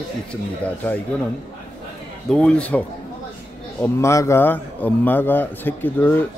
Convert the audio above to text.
있습니다. 자, 이거는 노을석. 엄마가 새끼들.